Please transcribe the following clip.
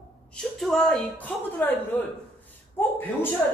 슈트와 이 커브 드라이브를 꼭 배우셔야.